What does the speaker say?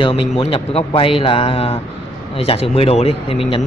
Giờ mình muốn nhập cái góc quay là giả sử 10 độ đi thì mình nhấn.